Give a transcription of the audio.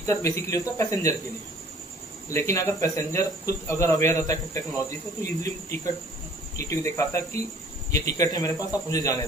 Ticket basically होता है passenger के लिए, लेकिन अगर पैसेंजर खुद अगर अवेयर रहता है टेक्नोलॉजी से तो easily ticket TT को दिखाता है कि ये टिकट है मेरे पास, आप मुझे जाने।